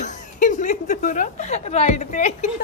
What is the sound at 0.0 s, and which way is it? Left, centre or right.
A woman's voice, left.